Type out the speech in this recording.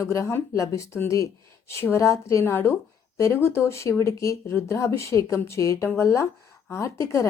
అనుగ్రహం లభిస్తుంది. శివరాత్రి నాడు పెరుగుతో శివుడికి రుద్రాభిషేకం చేయటం వల్ల ఆర్థిక